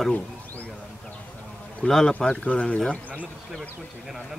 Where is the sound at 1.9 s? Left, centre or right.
Centre.